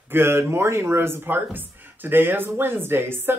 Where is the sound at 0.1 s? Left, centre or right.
Right.